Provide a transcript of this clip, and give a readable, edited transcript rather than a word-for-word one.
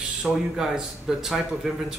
Show you guys the type of inventory.